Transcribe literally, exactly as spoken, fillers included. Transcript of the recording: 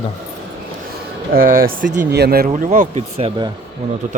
Е, сидіння я не регулював під себе, воно тут.